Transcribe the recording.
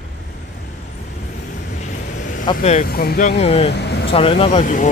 앞에 광장을 잘 해놔가지고.